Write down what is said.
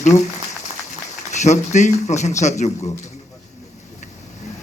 উদ্যোগ সত্যিই প্রশংসার যোগ্য।